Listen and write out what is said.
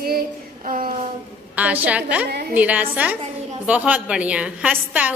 ये आशा का निराशा, बहुत बढ़िया, हंसता।